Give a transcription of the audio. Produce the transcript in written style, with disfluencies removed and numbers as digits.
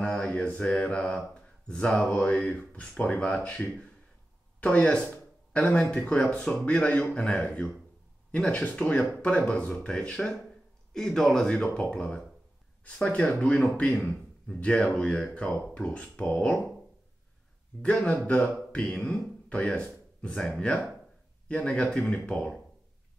Jezera, zavoji, usporivači, to jest elementi koji apsorbiraju energiju. Inače struja prebrzo teče i dolazi do poplave. Svaki Arduino pin djeluje kao plus pol, GND pin, to jest zemlja, je negativni pol.